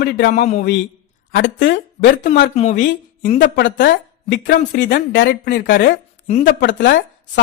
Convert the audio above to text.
Drama movie. அடுத்து Perth mark movie. இந்த படத்தை விக்ரம் ஸ்ரீதன் டைரக்ட் பண்ணிருக்காரு. இந்த படத்துல